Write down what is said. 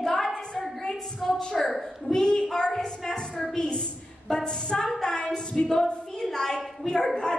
God is our great sculpture. We are His masterpiece. But sometimes we don't feel like we are God's.